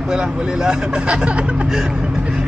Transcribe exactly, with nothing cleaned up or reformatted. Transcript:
Apalah, boleh lah.